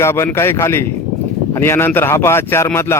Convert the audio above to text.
गाभण काही खाली. आणि यानंतर हा पहा चार मधला.